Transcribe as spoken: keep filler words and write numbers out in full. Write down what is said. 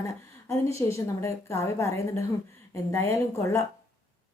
അതിനുശേഷം നമ്മുടെ കാവ്യ പറയുന്നുണ്ട്, എന്തായാലും കൊള്ളാം.